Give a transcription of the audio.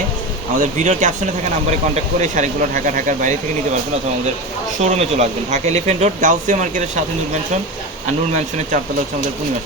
আমাদের ভিডিওর ক্যাপশনে থাকা নাম্বারে কন্ট্যাক্ট করে এই শাড়িগুলো ঢাকার বাইরে থেকে নিতে পারবেন, অথবা আমাদের শোরুমে চলে আসবেন। ঢাকা এলিফেন্ট রোড, গাউসিয়া মার্কেটের সাথে নূর ম্যানশন, আর নূর ম্যানশনের চারতলা হচ্ছে আমাদের পূর্ণিমা।